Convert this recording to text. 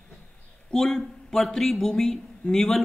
कुल पत्री भूमि निवल।